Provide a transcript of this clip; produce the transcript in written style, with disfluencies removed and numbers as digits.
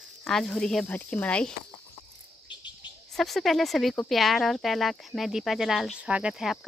आज हो रही है भट की मड़ाई। सबसे पहले सभी को प्यार और पैलाक, मैं दीपा जलाल, स्वागत है आपका।